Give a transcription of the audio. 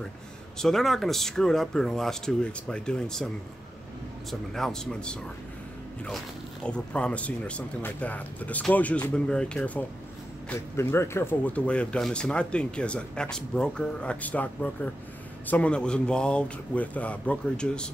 So they're not going to screw it up here in the last 2 weeks by doing some announcements or, you know, over-promising or something like that. The disclosures have been very careful. They've been very careful with the way they've done this. And I think as an ex-broker, ex-stockbroker, someone that was involved with brokerages.